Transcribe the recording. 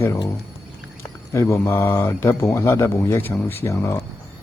တော့အဲ့ဒီပေါ်မှာဓာတ်ပုံအလှဓာတ်ပုံရိုက်ချင်လို့ရှိအောင်တော့။